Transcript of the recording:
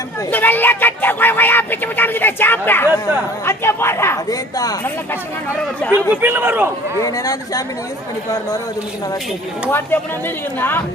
இந்த வெள்ளை கட்டை கொய் கொய்யா பிச்சு பிச்சானுக்குதே ஷாம்பு. அதே போடுறா. அதே தான். நல்ல கஷ்டமா நுர வச்சா. குப்பில் வரும். வேணும்னா அந்த ஷாம்பு நீ யூஸ் பண்ணி பாரு, நுர வந்து உனக்கு நல்லா தெரியும். வார்த்தை எப்படின்னா மீறிக்கிறா.